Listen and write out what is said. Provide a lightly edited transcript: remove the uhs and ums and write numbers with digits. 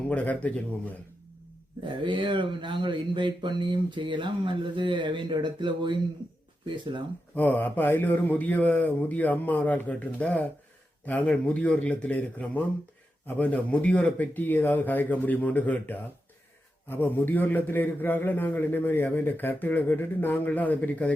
உங்களோட கருத்தை சொல்லுவோம் முதல். அவைய நாங்கள் இன்வைட் பண்ணியும் செய்யலாம், அல்லது அவைன்ற இடத்துல போயும் பேசலாம். ஓ, அப்போ அதில் ஒரு முதிய அம்மா ஒரு ஆள் கேட்டிருந்தா, தாங்கள் முதியோர் இல்லத்தில் இருக்கிறோமாம், அப்போ இந்த முதியோரை பற்றி ஏதாவது கதைக்க முடியுமோன்னு கேட்டா, அப்போ முதியோர் இல்லத்தில் இருக்கிறாங்களே, நாங்கள் என்ன மாதிரி அவன் கருத்துக்களை கேட்டுட்டு நாங்களாம் அதை பற்றி கதை.